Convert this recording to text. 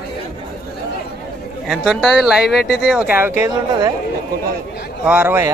ఎంత ఉంటుంది live weight ఇది? ఒక 50 కేజీలు ఉంటుంది, ఓ 60.